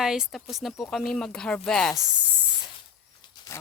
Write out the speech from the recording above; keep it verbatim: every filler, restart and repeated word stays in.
Guys, tapos na po kami mag-harvest.